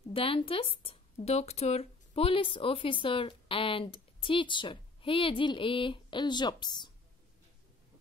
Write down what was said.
Dentist, doctor, police officer and teacher. هي دي الايه؟ ال jobs.